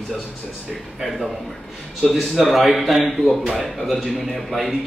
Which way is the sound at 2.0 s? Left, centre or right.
Centre.